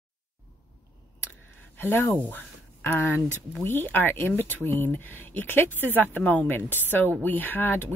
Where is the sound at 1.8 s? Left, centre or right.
Left.